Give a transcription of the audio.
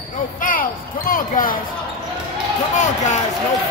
No fouls. Come on, guys. Come on, guys. No.